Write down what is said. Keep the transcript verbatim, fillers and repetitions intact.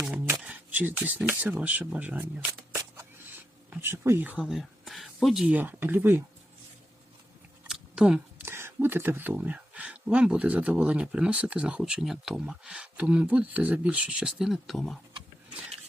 Чи здійсниться ваше бажання? Отже, поїхали. Подія, льви. Дом. Будете в домі. Вам буде задоволення приносити знаходження вдома. Тому будете за більшу частину вдома.